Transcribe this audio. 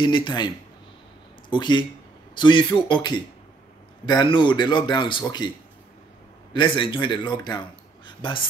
Anytime. Okay? So you feel okay that no, the lockdown is okay. Let's enjoy the lockdown. But